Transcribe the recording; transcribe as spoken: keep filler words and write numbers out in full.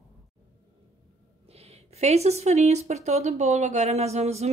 Fez os furinhos por todo o bolo, agora nós vamos